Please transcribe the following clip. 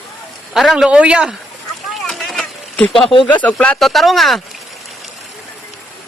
Arang luoya. Kipahugas og plato tarong ah.